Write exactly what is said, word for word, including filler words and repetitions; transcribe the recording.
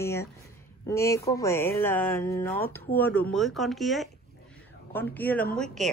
Nghe có vẻ là nó thua đồ mới con kia ấy. Con kia là mới kẹt.